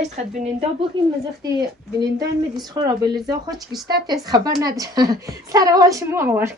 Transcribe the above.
خد بیننده بگیم، از وقتی بیننده می دستخور آبی علیرضا خود گشته تیز خبر نداره. سر اول شما آور.